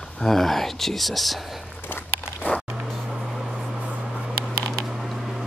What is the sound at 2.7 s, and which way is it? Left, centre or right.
Vehicle, centre.